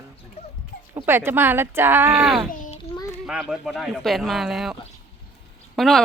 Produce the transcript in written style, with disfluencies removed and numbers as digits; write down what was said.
ลูกแปดจะมาแล้วจ้า มาเบิร์ดบ่ได้ ลูกแปดมาแล้วบางหน่อย